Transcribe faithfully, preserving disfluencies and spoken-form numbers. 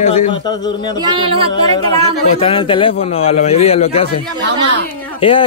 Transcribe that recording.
Para estar durmiendo. Díganle a los actores que la hagan. Está en el teléfono, a la mayoría lo que hacen. Ella.